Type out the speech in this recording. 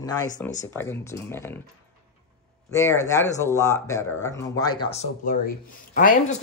Nice. Let me see if I can zoom in. There, that is a lot better. I don't know why it got so blurry. I am just